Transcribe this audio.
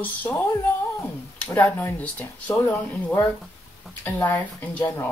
So long without knowing this thing. So long in work, in life, in general.